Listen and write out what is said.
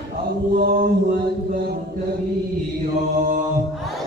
Allahu Akbar kabira.